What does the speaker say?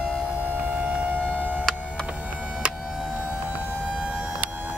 (no speech)